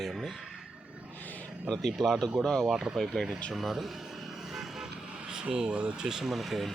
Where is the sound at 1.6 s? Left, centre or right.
Centre.